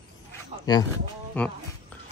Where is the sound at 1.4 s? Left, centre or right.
Centre.